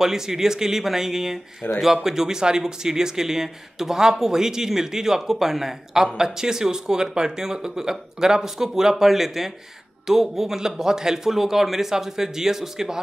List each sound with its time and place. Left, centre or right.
0.0 s speech: centre
1.6 s speech: left
2.0 s speech: centre